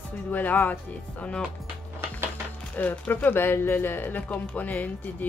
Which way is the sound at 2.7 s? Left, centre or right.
Left.